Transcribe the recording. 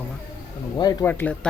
पण वाईट वाटलं.